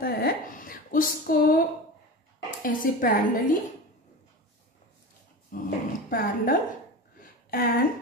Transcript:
है उसको ऐसे parallel and.